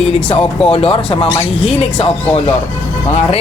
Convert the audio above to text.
Hilig sa off color, sa mga mahihilig sa off color, mga